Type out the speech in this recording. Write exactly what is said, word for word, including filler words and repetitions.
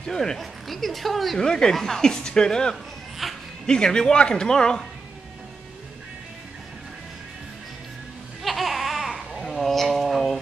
Doing it. You can totally. Look at he stood up. He's gonna be walking tomorrow. Oh.